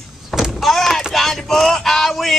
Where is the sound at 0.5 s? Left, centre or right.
Centre.